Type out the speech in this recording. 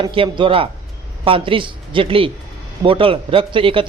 Camp દ્વારા 35 જેટલી bottle રક્ત એકત્ર.